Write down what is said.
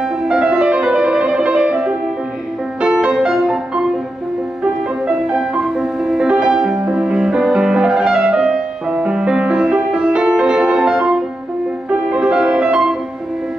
(no speech)